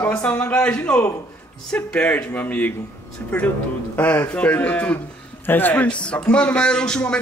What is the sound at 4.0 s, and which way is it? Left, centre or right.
A man's voice, left.